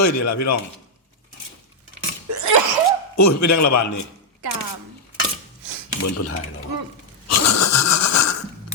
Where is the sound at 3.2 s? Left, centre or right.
Left.